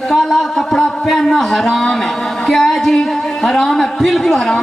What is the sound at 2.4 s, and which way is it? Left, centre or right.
Speech, centre.